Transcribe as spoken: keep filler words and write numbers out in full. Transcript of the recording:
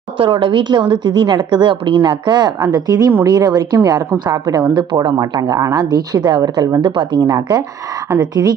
ஒருத்தரோட வீட்டில் வந்து திதி நடக்குது அப்படின்னாக்க அந்த திதி முடிகிற வரைக்கும் யாருக்கும் சாப்பிட வந்து போட மாட்டாங்க. ஆனால் தீட்சிதா அவர்கள் வந்து பார்த்தீங்கன்னாக்க அந்த திதி.